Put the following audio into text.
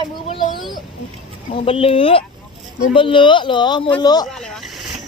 มือบลือ มือบลือ มือบลือเหรอมือเลอะ อะไรวะ